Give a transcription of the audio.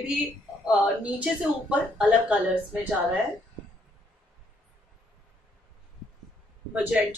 भी नीचे से ऊपर अलग कलर्स में जा रहा है। मजेंटा।